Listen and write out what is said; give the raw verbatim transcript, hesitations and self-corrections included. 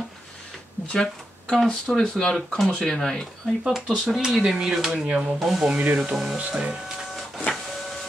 若干ストレスがあるかもしれない。アイパッドスリーで見る分にはもうボンボン見れると思いますね。